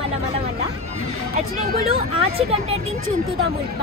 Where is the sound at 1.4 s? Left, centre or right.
Right.